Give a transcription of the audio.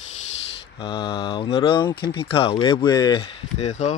오늘은 캠핑카 외부에 대해서.